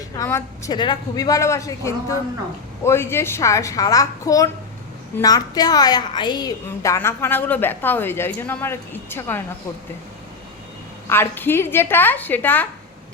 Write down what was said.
আমার ছেলেরা খুবই ভালোবাসে, কিন্তু ওই যে সারাক্ষণ নাড়তে হয়, এই ডানা ফানাগুলো ব্যথা হয়ে যায়, ওই জন্য আমার ইচ্ছা করে না করতে। আর ক্ষীর যেটা সেটা।